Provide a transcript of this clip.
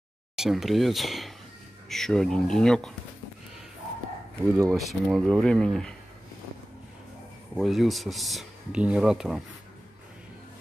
Всем привет. Еще один денек. Выдалось немного времени. Возился с генератором.